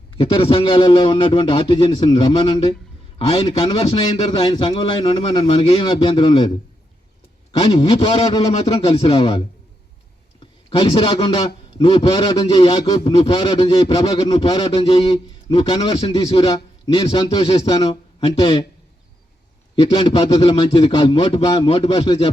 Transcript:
ఇతర సంఘాలలో ఉన్నటువంటి ఆర్టిజన్స్ని రమ్మనండి. ఆయన కన్వర్షన్ అయిన తర్వాత ఆయన సంఘంలో ఆయన ఉండమనండి, మనకేం అభ్యంతరం లేదు. కానీ ఈ పోరాటంలో మాత్రం కలిసి రావాలి. కలిసి రాకుండా నువ్వు పోరాటం చేయి యాకూబ్, నువ్వు పోరాటం చేయి ప్రభాకర్, నువ్వు పోరాటం చేయి, నువ్వు కన్వర్షన్ తీసుకురా, నేను సంతోషిస్తాను అంటే ఇట్లాంటి పద్ధతులు మంచిది కాదు. మోటు భాషలో.